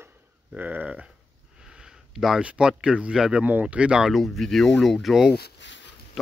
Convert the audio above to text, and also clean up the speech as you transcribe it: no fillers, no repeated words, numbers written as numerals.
Dans le spot que je vous avais montré dans l'autre vidéo l'autre jour.